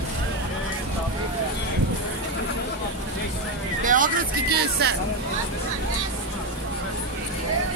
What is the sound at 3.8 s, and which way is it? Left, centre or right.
Music, right.